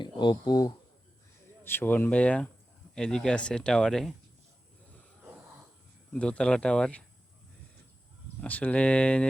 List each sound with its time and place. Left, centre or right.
0.0 s speech: left
1.6 s speech: left; by 4.0 s centre
6.1 s speech: centre
8.4 s speech: left